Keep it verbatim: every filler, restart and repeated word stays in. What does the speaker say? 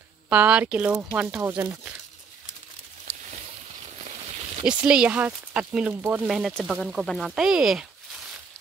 पर kilo one thousand. इसलिए यहाँ आदमी लोग बहुत मेहनत से बागान को बनाते हैं।